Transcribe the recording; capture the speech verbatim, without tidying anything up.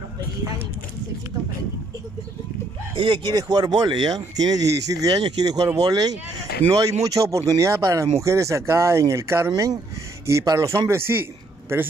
Prosperidad y muchos éxitos para ti. Ella quiere jugar vóley, ¿ya? Tiene diecisiete años, quiere jugar vóley. No hay mucha oportunidad para las mujeres acá en el Carmen y para los hombres sí, pero es